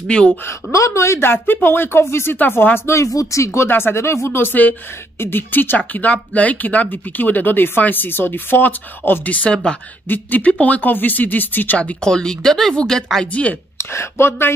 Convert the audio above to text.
Me o, not knowing that people wey come visit her for house no even think go that side. They don't even know say the teacher kidnap, na him kidnap the pikin wey they don dey find since on the 4th of December. The people wey come visit this teacher, the colleague, they don't even get idea. But na.